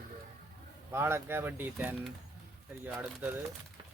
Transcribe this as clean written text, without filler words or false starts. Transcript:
வாழைக்காய் வெட்டிட்டேன். சரி, அடுத்தது.